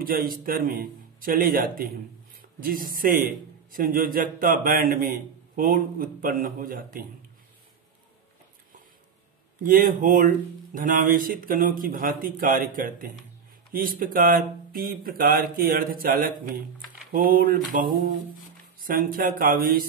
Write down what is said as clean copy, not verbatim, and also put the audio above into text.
ऊर्जा स्तर में चले जाते हैं, जिससे संयोजकता बैंड में होल उत्पन्न हो जाते हैं। ये होल धनावेशित कणों की भांति कार्य करते हैं। इस प्रकार पी प्रकार के अर्धचालक में होल बहुसंख्यक आवेश।